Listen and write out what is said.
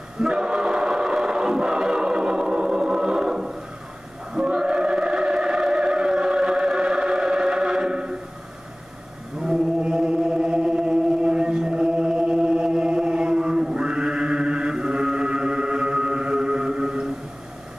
No more.